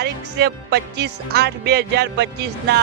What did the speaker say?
તારીખ છે 25/8/2025ના.